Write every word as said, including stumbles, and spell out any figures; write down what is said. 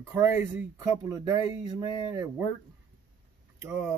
Crazy couple of days, man, at work. Uh,